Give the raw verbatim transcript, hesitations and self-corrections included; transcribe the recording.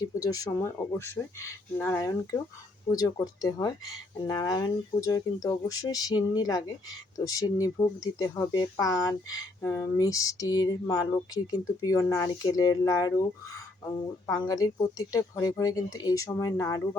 পুজোর সময় অবশ্যই নারায়ণকেও পুজো করতে হয়। নারায়ণ পুজোয় কিন্তু অবশ্যই সিন্নি লাগে। তো সিন্নি ভোগ দিতে হবে, পান, মিষ্টির, মা লক্ষ্মীর কিন্তু প্রিয় নারকেলের লাড়ু। বাঙালির প্রত্যেকটা ঘরে ঘরে কিন্তু এই সময় নাড়ু।